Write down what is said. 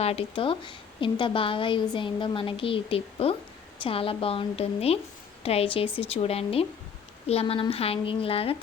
వాటితో ఎంత బాగా యూజ్ అయిందో మనకి ఈ టిప్ చాలా బాగుంటుంది. ట్రై చేసి చూడండి. ఇలా మనం హ్యాంగింగ్ లాగా.